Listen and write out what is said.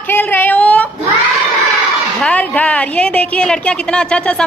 खेल रहे हो? घर घर। ये देखिए लड़कियां कितना अच्छा अच्छा।